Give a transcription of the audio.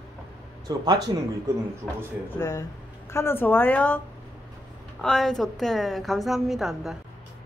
저거 받치는 거 있거든요. 줘 보세요. 저. 네. 카누 좋아요? 아이, 좋대. 감사합니다. 한다.